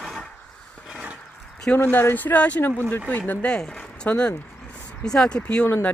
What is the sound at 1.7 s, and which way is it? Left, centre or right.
Speech, left.